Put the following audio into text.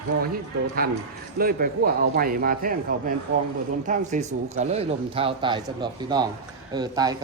ห่อหีบโตทัน เลยไปคว้าเอาไม้มาแทงเข้าแม่นปอง บ่โดนทางใส่สูก็เลยล้มเท้าตายซั่นดอกพี่น้อง ตาย